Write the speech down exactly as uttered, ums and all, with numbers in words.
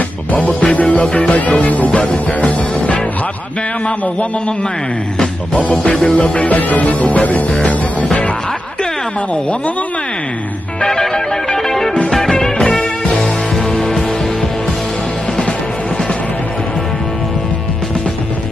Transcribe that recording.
My mama baby love me like no nobody can. Hot damn, I'm a woman man. My mama baby love me like no nobody can. Hot damn, I'm a woman man.